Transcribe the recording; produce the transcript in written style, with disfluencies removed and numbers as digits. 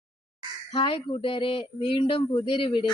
Hi കൂട്ടുകാരെ, വീണ്ടും പുതിയൊരു വീഡിയോ.